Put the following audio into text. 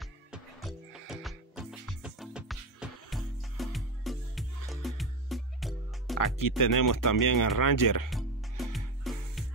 Aquí tenemos también a Ranger.